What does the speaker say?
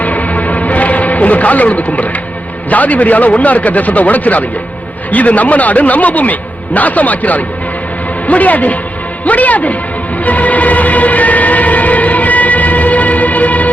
உங்க கால்ல விழுந்து கும்பிடுறேன். ஜாதி வெறியால ஒன்னா இருக்க தேசத்தை உடைச்சிடாதீங்க. இது நம்ம நாடு, நம்ம பூமி, நாசமாக்கிறாதீங்க. முடியாது, முடியாது.